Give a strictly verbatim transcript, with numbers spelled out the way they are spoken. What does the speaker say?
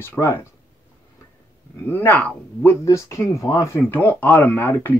Surprised. Now, with this King Von thing, don't automatically